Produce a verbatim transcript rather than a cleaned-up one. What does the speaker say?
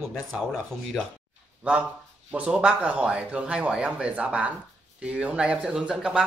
một mét sáu là không đi được. Vâng, một số bác hỏi thường hay hỏi em về giá bán thì hôm nay em sẽ hướng dẫn các bác.